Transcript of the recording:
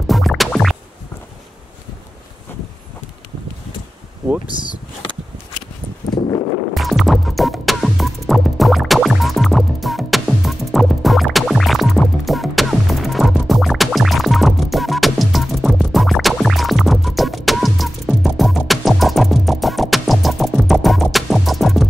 Whoops.